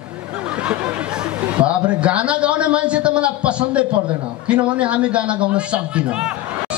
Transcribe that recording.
बापरे, गाना गाउने मान्छे त मलाई पसन्दै पर्दैन, किनभने हामी गाना गाउन सक्दिनँ।